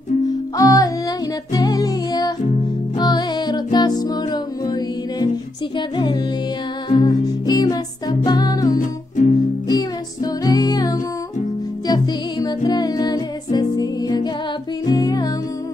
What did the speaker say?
Όλα είναι τέλεια, ο έρωτας μωρό μου είναι ψυχαδέλεια. Είμαι στα πάνω μου, είμαι στο ρέα μου, κι αυτοί με τρέλανες εσύ αγάπη νέα μου.